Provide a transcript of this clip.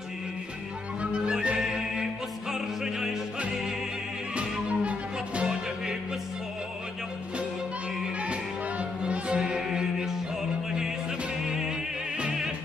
Твої оскарження й шалі, про протяги безсоння в грудні, сирі чорної землі.